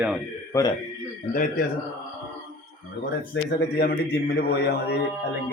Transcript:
മതി, പോരെ? എന്താ വ്യത്യാസം? നമ്മൾ കുറേ എക്സസൈസ് ഒക്കെ ചെയ്യാൻ വേണ്ടി ജിമ്മിൽ പോയാൽ മതി, അല്ലെങ്കിൽ.